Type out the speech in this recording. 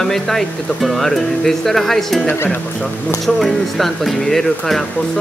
めたいってところあるよね。デジタル配信だからこそ、もう超インスタントに見れるからこそ。